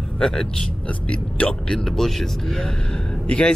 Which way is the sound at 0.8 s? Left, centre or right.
Left.